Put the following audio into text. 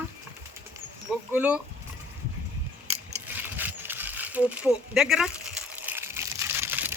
బొగ్గులు, ఉప్పు దగ్గర.